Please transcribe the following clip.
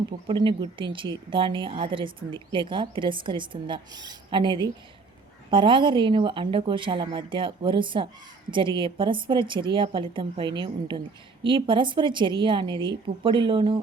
పుప్పొడిని గుర్తించి దాన్ని ఆదరిస్తుంది లేక తిరస్కరిస్తుందా అనేది పరాగ రేణువు అండకోశాల మధ్య వరుస జరిగే పరస్పర చర్య ఫలితంపైనే ఉంటుంది. ఈ పరస్పర చర్య అనేది పుప్పొడిలోనూ